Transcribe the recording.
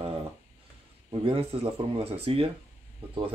Muy bien, esta es la fórmula sencilla. Esto va a ser